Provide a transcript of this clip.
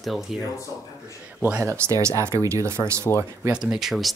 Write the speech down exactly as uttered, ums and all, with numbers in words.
Still here. We'll head upstairs after we do the first floor. We have to make sure we